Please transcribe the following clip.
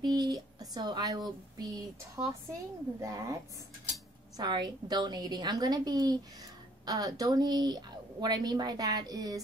So I will be tossing that. Sorry, donating. I'm gonna be donate. What I mean by that is